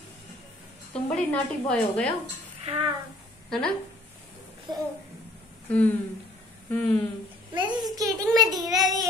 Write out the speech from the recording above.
तुम बड़ी naughty boy हो गए हो। हाँ। है ना? मेरी स्केटिंग में धीरे।